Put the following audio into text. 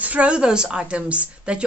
Throw those items that you